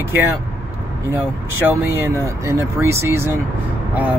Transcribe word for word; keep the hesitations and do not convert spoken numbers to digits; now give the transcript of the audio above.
Camp, you know, show me in the in the preseason. Uh,